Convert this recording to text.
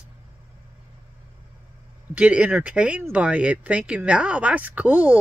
get entertained by it, thinking, wow, that's cool.